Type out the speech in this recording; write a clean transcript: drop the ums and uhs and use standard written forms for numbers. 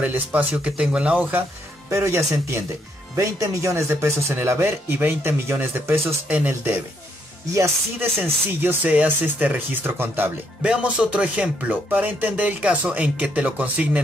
El espacio que tengo en la hoja, pero ya se entiende. 20 millones de pesos en el haber y 20 millones de pesos en el debe. Y así de sencillo se hace este registro contable. Veamos otro ejemplo para entender el caso en que te lo consignen.